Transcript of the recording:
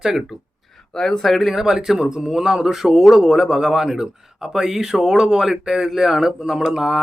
കിട്ടും. അതായത് സൈഡിൽ ഇങ്ങനെ വലിച്ചു മുറുക്കും. മൂന്നാമത് ഷോള് പോലെ ഭഗവാൻ ഇടും. അപ്പോൾ ഈ ഷോള് പോലെ ഇട്ടതിലാണ് നമ്മൾ.